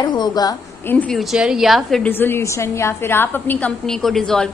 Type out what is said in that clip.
होगा in future, या फिर डिसोल्यूशन, या फिर आप अपनी कंपनी को डिसॉल्व।